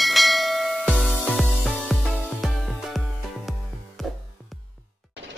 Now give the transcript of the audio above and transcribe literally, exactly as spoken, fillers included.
(no speech)